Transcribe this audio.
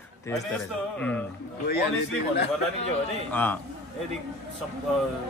त्यस्तो रहेछ। Honestly भन्नुपर्दा नि के हो भने यदि सब।